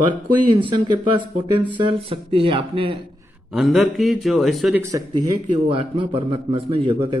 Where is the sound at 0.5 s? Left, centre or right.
Right.